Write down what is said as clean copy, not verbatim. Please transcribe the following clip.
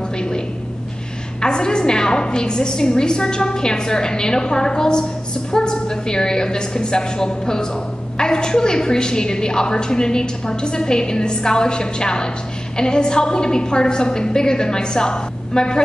Completely. As it is now, the existing research on cancer and nanoparticles supports the theory of this conceptual proposal. I have truly appreciated the opportunity to participate in this scholarship challenge, and it has helped me to be part of something bigger than myself. My